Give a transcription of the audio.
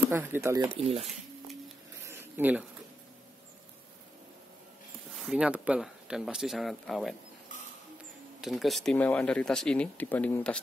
Nah, kita lihat inilah. Ini loh. Intinya tebal lah dan pasti sangat awet. Dan keistimewaan dari tas ini dibanding tas